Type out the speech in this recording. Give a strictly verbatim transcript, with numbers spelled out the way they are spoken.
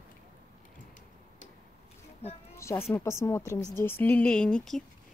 Вот сейчас мы посмотрим здесь лилейники.